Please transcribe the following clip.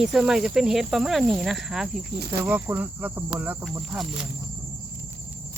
ส่วนมากจะเป็นเห็ดประมาณนี้นะคะพี่ แต่ว่าคนละตำบลแล้วตำบลท่าเมืองครับ